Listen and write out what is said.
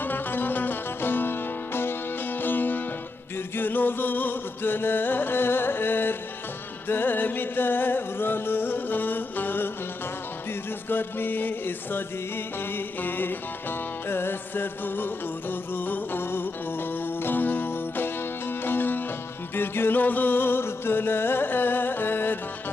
Bir gün olur döner demi devranın, bir rüzgar misali eser dururum. Bir gün olur döner.